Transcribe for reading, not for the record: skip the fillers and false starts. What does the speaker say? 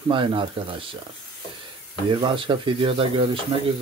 Unutmayın arkadaşlar. Bir başka videoda görüşmek üzere.